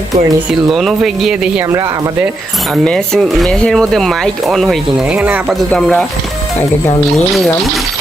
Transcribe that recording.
করে নিছি। লোনফে গিয়ে দেখি আমরা আমাদের ম্যাচের মধ্যে মাইক অন হয় কিনা। এখানে আপাতত আমরা একটা গান নিয়ে নিলাম।